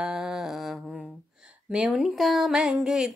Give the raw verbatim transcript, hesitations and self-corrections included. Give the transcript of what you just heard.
हूँ, मैं उनका मंगता।